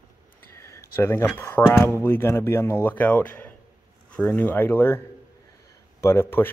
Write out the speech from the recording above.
So I think I'm probably going to be on the lookout for a new idler, but if push